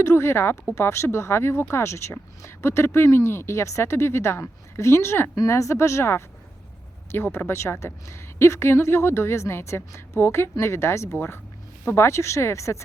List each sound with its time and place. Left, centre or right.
0.0 s speech: left
5.3 s speech: left